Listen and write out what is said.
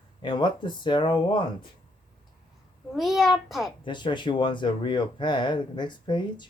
And what does Sarah want? Real pet. That's right, she wants a real pet. Next page.